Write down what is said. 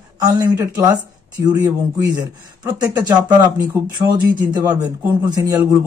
Unlimited class, theory এবং কুইজের। প্রত্যেকটা chapter আপনি খুব সহজেই চিনতে পারবেন কোন কোন সিরিয়ালগুলো।